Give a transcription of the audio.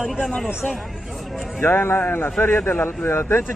Ahorita no lo sé. Ya en la serie de la Tenchi.